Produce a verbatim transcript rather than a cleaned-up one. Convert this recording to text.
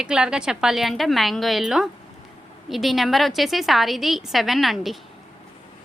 పర్టికులర్గా చెప్పాలి అంటే మ్యాంగో ఎల్లో. ఇది నెంబర్ వచ్చేసి సారీది సెవెన్ అండి.